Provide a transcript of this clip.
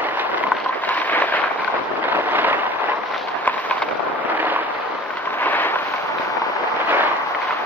(no speech)